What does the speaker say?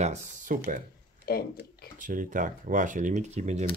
Super. Endrick. Czyli tak, właśnie, limitki będziemy.